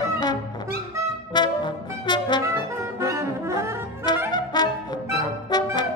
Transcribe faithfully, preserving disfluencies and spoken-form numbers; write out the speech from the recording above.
(no speech)